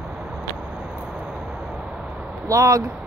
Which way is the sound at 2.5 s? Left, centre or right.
Right.